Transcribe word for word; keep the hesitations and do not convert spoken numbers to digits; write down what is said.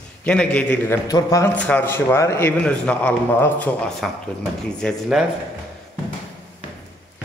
Yenə qeyd edirəm, torpağın çıxarışı var, evin özünə almaq çox asandır, hörmətli izləyicilər.